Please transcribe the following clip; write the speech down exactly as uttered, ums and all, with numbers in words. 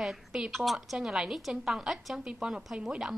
ពីរពាន់ចេញកន្លែងនេះចេញតង់ X ចឹងពីរពាន់ម្ភៃមួយដាក់។